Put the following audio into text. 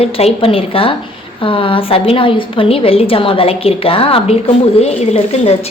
Try பண்ணியிருக்கேன். Sabena use பண்ணி வெள்ளி ஜாமான் விளக்கியிருக்கேன். அப்படி இருக்கும்போது இதில் இருக்க இந்த